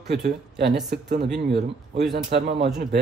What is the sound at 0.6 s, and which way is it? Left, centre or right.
Speech, right.